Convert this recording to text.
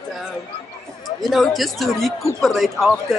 Just to recuperate after.